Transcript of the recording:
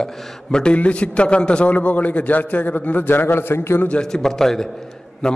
But ಇಲ್ಲಿ ಸಿಗ್ತಕ್ಕಂಥ ಸೌಲಭ್ಯಗಳಿಗೆ ಜಾಸ್ತಿ ಆಗಿರೋದ್ರಿಂದ ಜನಗಳ ಸಂಖ್ಯೆಯೂ ಜಾಸ್ತಿ ಬರ್ತಾ ಇದೆ. ನಮ್ಮ.